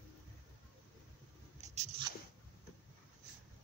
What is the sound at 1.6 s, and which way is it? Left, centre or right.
Biting, centre.